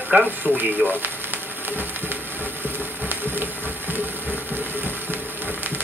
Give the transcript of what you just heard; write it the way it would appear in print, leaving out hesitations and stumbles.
К концу ее.